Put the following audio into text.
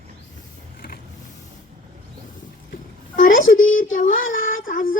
अरे सुधीर, केव्हा आलास? आज?